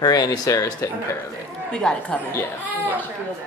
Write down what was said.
Her Auntie Sarah's taking care of it. We got it covered. Yeah.